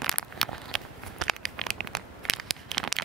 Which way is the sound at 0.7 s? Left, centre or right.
Right.